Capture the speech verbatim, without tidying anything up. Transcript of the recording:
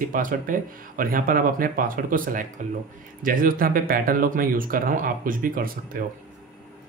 Password पे और यहाँ पर आप अपने पासवर्ड को सेलेक्ट कर लो। जैसे दोस्तों यहाँ पे पैटर्न लॉक मैं यूज़ कर रहा हूँ, आप कुछ भी कर सकते हो।